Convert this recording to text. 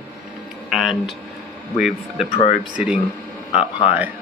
and with the probe sitting up high.